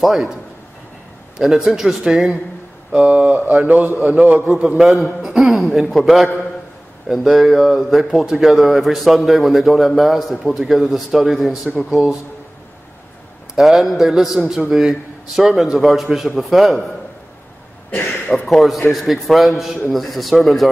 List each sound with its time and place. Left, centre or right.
0.0 s speech: centre
1.4 s speech: centre
2.9 s speech: right
4.3 s a man's voice: centre
13.6 s speech: centre
18.3 s speech: centre